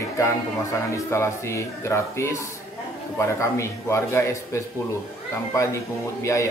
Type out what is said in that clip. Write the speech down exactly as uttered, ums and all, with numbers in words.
Memberikan pemasangan instalasi gratis kepada kami, warga S P sepuluh, tanpa dipungut biaya.